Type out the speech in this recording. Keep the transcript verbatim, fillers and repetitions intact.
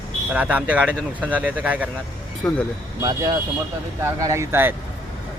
पण आता आमच्या गाड्यांचं नुकसान झालं, याचं काय करणार? नुकसान झाले. माझ्या समोर तर चार गाड्या इथं आहेत.